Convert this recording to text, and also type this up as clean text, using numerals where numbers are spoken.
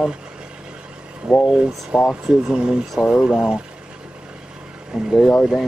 Wolves, foxes, and lynx are around, and they are dangerous.